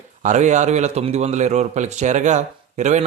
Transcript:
66,920 రూపాయలకు చేరగా 24.